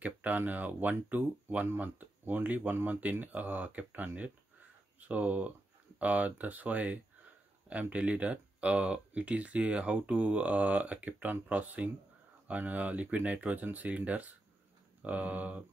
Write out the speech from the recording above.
Kept on 1 to 1 month, only 1 month in kept on it. So that's why I'm telling you that it is the how to kept on processing on liquid nitrogen cylinders.